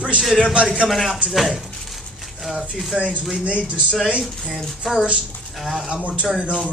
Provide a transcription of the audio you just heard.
Appreciate everybody coming out today. A few things we need to say, and first, I'm going to turn it over.